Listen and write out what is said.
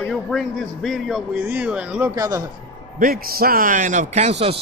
You bring this video with you and look at the big sign of Kansas.